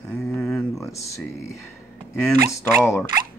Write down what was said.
And let's see, installer.